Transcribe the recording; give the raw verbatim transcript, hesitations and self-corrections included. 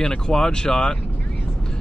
In a quad shot.